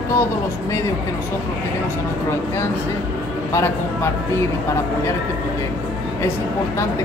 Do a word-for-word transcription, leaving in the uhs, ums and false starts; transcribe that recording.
Todos los medios que nosotros tenemos a nuestro alcance para compartir y para apoyar este proyecto. Es importante.